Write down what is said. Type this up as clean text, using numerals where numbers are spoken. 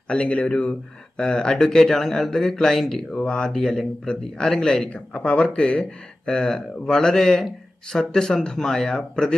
അല്ലെങ്കിൽ ഒരു അഡ്വക്കേറ്റ് ആണെങ്കിൽ അയാളുടെ ക്ലയൻറ്റ്, വാദി അല്ലെങ്കിൽ പ്രതി ആരെങ്കിലും ആയിരിക്കാം. അപ്പോൾ അവർക്ക് വളരെ സത്യസന്ധമായ.